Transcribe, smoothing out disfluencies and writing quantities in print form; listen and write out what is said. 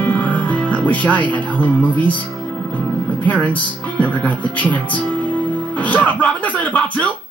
I wish I had home movies. My parents never got the chance. Shut up, Robin! This ain't about you!